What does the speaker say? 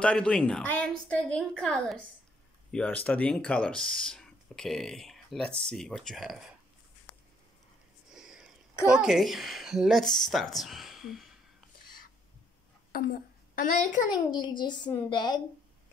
What are you doing now? I am studying colors. You are studying colors. Okay, let's see what you have. Okay, let's start. Ama Amerikan İngilizcesinde.